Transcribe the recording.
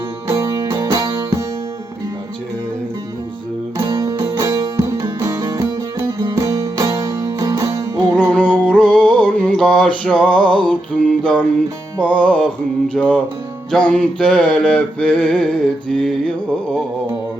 Bileceğimizi. Urun urun kaş altından bakınca can telef ediyor.